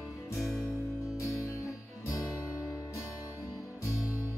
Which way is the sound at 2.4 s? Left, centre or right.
Left.